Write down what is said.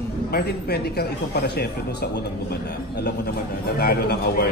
Martin, pwede kang ikumpara syempre dun sa unang gumanap. Alam mo naman na nanalo ng award.